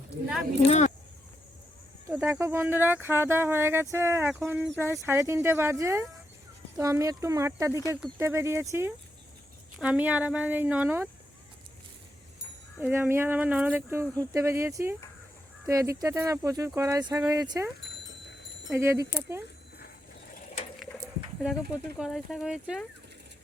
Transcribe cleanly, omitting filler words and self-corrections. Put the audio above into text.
না। তো দেখো বন্ধুরা, খাওয়া দাওয়া হয়ে গেছে, এখন প্রায় 3:30 বাজে। তো আমি একটু মাঠটার দিকে ঘুরতে বেরিয়েছি, আমি আর আমার এই ননদ। এই যে আমি আর আমার ননদ একটু ঘুরতে বেরিয়েছি। তো এদিকটাতে না প্রচুর কড়াই শাক হয়েছে, এই যে এদিকটাতে দেখো প্রচুর কড়াই শাক হয়েছে।